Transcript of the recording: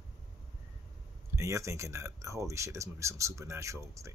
And you're thinking that, holy shit, this must be some supernatural thing.